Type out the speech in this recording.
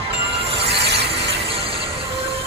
(no speech)